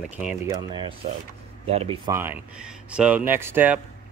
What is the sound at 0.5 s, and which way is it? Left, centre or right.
Speech, centre.